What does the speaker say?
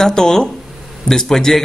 Todo, después llega